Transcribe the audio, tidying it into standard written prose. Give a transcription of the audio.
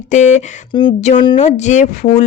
জন্য যে ফুল।